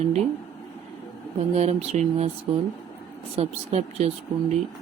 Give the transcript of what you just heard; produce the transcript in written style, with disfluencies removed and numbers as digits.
అండి. బంగారం Srinivas world subscribe చేసుకోండి.